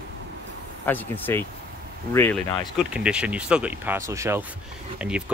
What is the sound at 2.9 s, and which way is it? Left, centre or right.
Speech, centre.